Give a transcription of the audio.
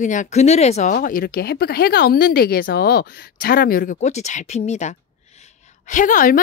그냥 그늘에서 이렇게 해가 없는 데에서 자라면 이렇게 꽃이 잘 핍니다. 해가 얼마